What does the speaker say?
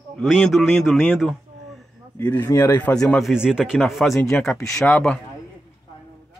Lindo, lindo, lindo. E eles vieram aí fazer uma visita aqui na Fazendinha Capixaba.